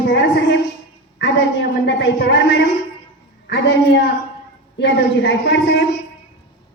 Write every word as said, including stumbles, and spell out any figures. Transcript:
पवार साहेब, आदरणीय मंदाताई पवार मॅडम, आदरणीय यादवजी गायकवाड साहेब.